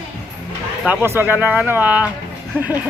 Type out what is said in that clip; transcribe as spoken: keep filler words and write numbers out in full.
Tapos wag ka nang ano ah.